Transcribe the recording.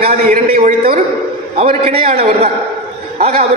இரண்டை ஒழித்தவர் அவருக்கு இணையானவர் தான். ஆக அவர்.